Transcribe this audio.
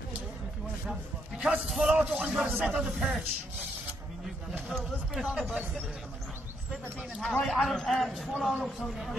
Because it's full auto, I'm going to sit on the perch. We'll split on the bus. Split the team in half. Right, Adam, it's full auto, so.